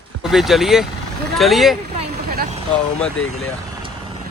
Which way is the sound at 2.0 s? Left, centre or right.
Right.